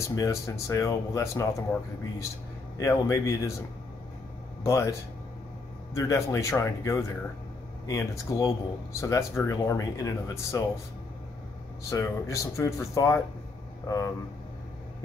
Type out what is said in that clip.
Dismissed and say, oh, well, that's not the mark of the beast. Yeah, well, maybe it isn't. But they're definitely trying to go there, and it's global. So that's very alarming in and of itself. So just some food for thought.